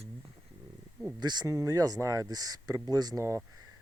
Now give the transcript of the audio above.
Ну, десь, ну, я знаю, десь приблизно.